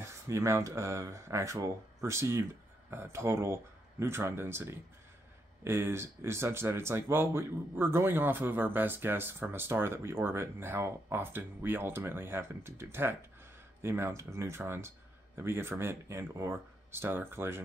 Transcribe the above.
The amount of actual perceived total neutron density is such that it's like, well, we're going off of our best guess from a star that we orbit and how often we ultimately happen to detect the amount of neutrons that we get from it and or stellar collision.